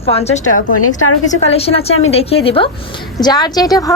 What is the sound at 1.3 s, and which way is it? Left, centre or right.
A woman's voice, left.